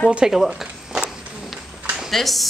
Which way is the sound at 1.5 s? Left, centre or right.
Centre.